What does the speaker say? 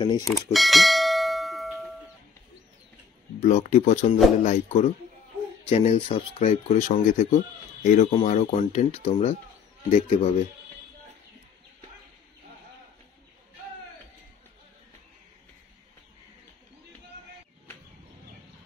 এখানেই শেষ করছি। ব্লগটি পছন্দ হলে লাইক করো, চ্যানেল সাবস্ক্রাইব করে সঙ্গে থেকো। এইরকম আরও কন্টেন্ট তোমরা দেখতে পাবে।